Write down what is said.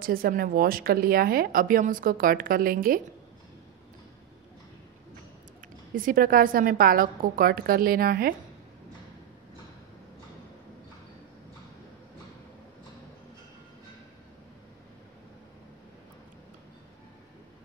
अच्छे से हमने वॉश कर लिया है। अभी हम उसको कट कर लेंगे। इसी प्रकार से हमें पालक को कट कर लेना है।